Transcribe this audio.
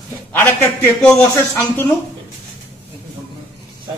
আর একটা টেকো বসে শান্তনু।